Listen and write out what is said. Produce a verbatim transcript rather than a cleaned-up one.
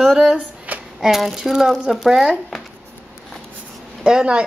Sodas and two loaves of bread. And I